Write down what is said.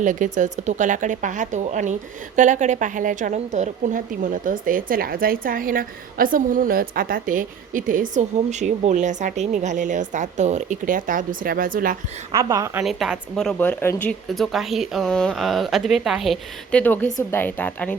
लगेचच तो कलाकडे पाहतो आणि कलाकडे पाहिल्याच्या नंतर पुन्हा ती म्हणत असते, चला जायचं आहे ना, असं म्हणूनच आता ते इथे सोहमशी बोलण्यासाठी निघालेले असतात. तर इकडे आता दुसऱ्या बाजूला आबा आणि त्याचबरोबर जो काही अद्वैत आहे ते दोघेसुद्धा येतात आणि.